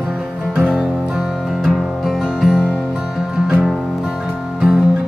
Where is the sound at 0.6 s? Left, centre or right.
Centre.